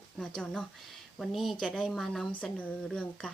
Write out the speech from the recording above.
เนาะเจ้าเนาะ วันนี้จะได้มานำเสนอเรื่องก๋า